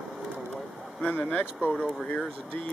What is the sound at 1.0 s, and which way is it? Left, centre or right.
Speech, left.